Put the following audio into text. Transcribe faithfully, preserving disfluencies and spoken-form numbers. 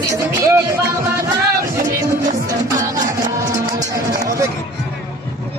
Бийлеп алады, жүрегім.